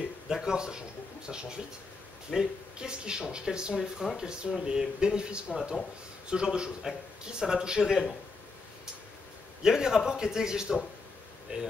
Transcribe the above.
D'accord, ça change beaucoup, ça change vite, mais qu'est-ce qui change? Quels sont les freins? Quels sont les bénéfices qu'on attend? Ce genre de choses. À qui ça va toucher réellement? Il y avait des rapports qui étaient existants. Et